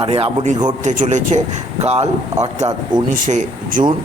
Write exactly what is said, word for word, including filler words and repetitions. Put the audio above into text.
আর এমনই ঘটতে চলেছে কাল, অর্থাৎ উনিশে জুন।